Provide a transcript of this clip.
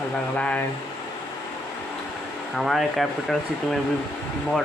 लग रहा है। हमारे कैपिटल सिटी में भी बहुत।